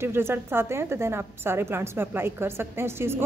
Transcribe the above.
Results आते हैं तो then आप सारे प्लांट्स में अप्लाई कर सकते हैं इस चीज़ को।